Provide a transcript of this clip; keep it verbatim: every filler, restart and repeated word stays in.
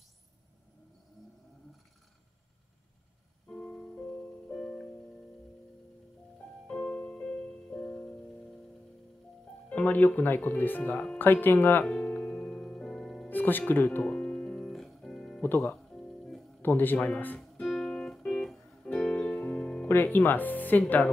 あまり良くないことですが、回転が少し狂うと音が飛んでしまいます。これ今センターの